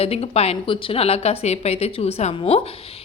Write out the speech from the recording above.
ఇంక పైన కూర్చొని అలా కాసేపు అయితే చూసాము.